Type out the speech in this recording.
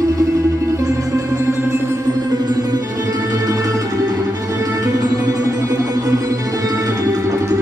(no speech)